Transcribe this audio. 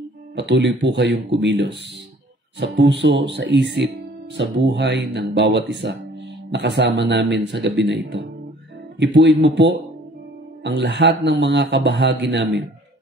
Patuloy po kayong kumilos sa puso, sa isip, sa buhay ng bawat isa na kasama namin sa gabi na ito. Hipuin mo po ang lahat ng mga kabahagi namin.